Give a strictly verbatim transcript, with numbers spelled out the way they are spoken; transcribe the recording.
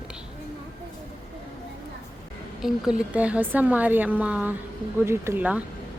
ಎಂಕುಲಿತ್ತೆ ಹೊಸ ಮಾರಿಯಮ್ಮ ಗುಡಿಟುಲ್ಲ.